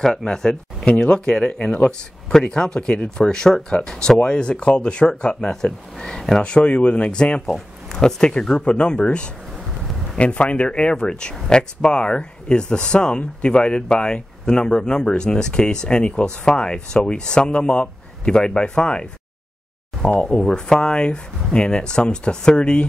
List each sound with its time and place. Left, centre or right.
0.0 s speech: centre
6.4 s speech: left
7.4 s a sound: centre
8.0 s speech: centre
20.2 s speech: centre